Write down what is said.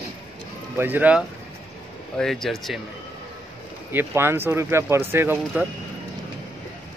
बजरा और ये जर्चे में। ये 500 रुपया पर से कबूतर।